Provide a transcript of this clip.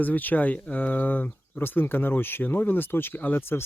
Зазвичай рослинка нарощує нові листочки, але це